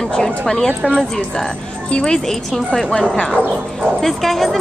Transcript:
June 20th from Azusa. He weighs 18.1 pounds. This guy has a